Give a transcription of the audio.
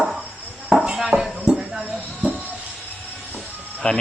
ได้เลยสงสัยได้เลย ตอน